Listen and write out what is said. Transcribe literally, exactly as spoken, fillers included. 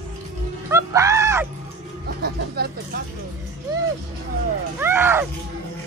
A bird! That's a cockroach. Ah!